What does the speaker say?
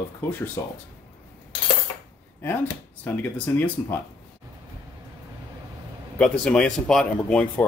Of kosher salt. And it's time to get this in the Instant Pot. Got this in my Instant Pot, and we're going for